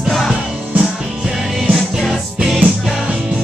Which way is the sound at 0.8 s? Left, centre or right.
Centre.